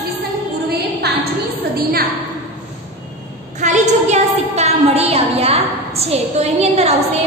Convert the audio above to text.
ઈસવીસન પૂર્વે 5મી સદીના ખાલી જગ્યા સિક્કા મળી આવ્યા છે. તો એની અંદર આવશે.